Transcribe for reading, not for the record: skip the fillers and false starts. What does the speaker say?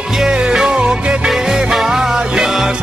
Quiero que te vayas.